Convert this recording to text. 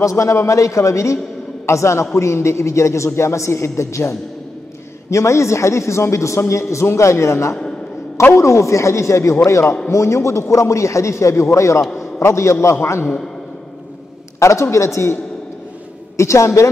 Bazwa n'abamarayika babiri, azanakurinde ibigeragezo bya Masihi Dajjal. Nyuma y'izi hadithi zombi dusomye zunganirana, qawluhu fi hadithi Abi Hurayra, mu nyungu dukura muri iyi hadithi ya Abi Hurayra radiyallahu anhu, aratubwira ati: icya mbere.